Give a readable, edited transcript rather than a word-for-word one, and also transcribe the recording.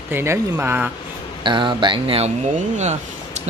Thì nếu như mà bạn nào muốn.